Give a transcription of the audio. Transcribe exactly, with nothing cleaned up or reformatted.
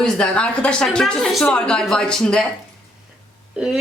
O yüzden arkadaşlar, Ben keçi sütü var galiba içinde.